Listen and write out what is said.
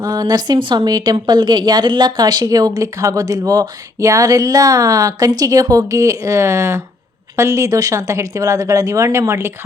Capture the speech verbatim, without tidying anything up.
ನರಸಿಂಹಸ್ವಾಮಿ ಟೆಂಪಲ್ಗೆ ಯಾರೆಲ್ಲ ಕಾಶಿಗೆ ಹೋಗ್ಲಿಕ್ಕೆ ಆಗೋದಿಲ್ವೋ, ಯಾರೆಲ್ಲ ಕಂಚಿಗೆ ಹೋಗಿ ಪಲ್ಲಿ ದೋಷ ಅಂತ ಹೇಳ್ತೀವಲ್ಲ, ಅದುಗಳ ನಿವಾರಣೆ ಮಾಡ್ಲಿಕ್ಕೆ.